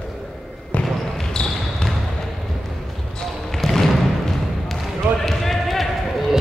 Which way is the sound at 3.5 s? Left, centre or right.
Centre.